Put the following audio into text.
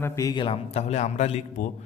আমরা পেয়ে গেলাম, তাহলে আমরা লিখব।